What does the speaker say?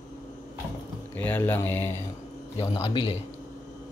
Kaya lang eh, hindi ako nakabili.